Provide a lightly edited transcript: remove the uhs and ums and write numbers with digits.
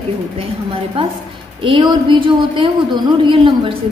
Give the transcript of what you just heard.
के होते हैं हमारे पास। ए और बी जो होते हैं वो दोनों रियल नंबर से।